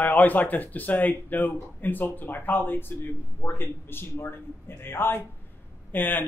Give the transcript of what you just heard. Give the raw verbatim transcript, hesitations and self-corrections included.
I always like to, to say, no insult to my colleagues who do work in machine learning and A I. And